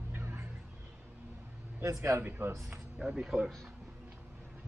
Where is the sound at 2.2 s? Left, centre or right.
Right.